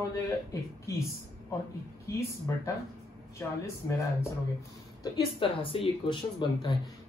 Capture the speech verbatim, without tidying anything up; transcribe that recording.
हो जाएगा इक्कीस, और इक्कीस बटा चालीस मेरा आंसर हो गया। तो इस तरह से ये क्वेश्चन बनता है।